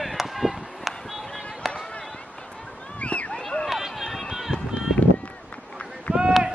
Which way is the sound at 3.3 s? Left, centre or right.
Centre.